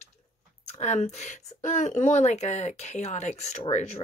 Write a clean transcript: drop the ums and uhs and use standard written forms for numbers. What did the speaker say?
It's more like a chaotic storage